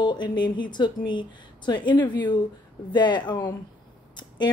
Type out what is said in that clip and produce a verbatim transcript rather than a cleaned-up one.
And then he took me to an interview that um,